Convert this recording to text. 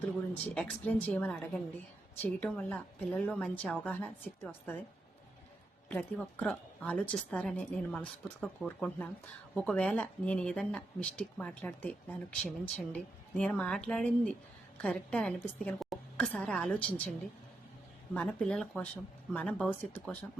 గురించి ఎక్స్ప్లెయిన్ చేయమని అడగండి. చేయటం వల్ల పిల్లల్లో మంచి అవగాహన శక్తి వస్తుంది. ప్రతి ఒక్కరూ ఆలోచిస్తారని నేను మనస్ఫూర్తిగా కోరుకుంటున్నాను. ఒకవేళ నేను ఏదన్నా మిస్టేక్ మాట్లాడితే నన్ను క్షమించండి. నేను మాట్లాడింది కరెక్ట్ అని అనిపిస్తే కనుక ఒక్కసారి ఆలోచించండి. మన పిల్లల కోసం, మన భవిష్యత్తు కోసం.